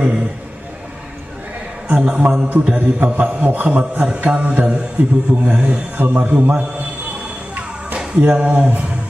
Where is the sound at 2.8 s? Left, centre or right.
Right.